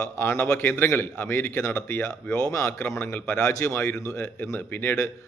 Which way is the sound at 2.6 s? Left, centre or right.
Left.